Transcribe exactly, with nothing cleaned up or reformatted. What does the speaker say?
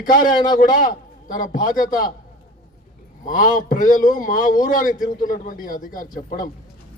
అధికారి అయినా కూడా తన బాధ్యత మా ప్రజలు, మా ఊరు అని తిరుగుతున్నటువంటి అధికారి చెప్పడం.